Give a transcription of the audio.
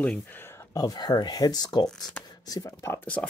Of her head sculpt. Let's see if I can pop this off.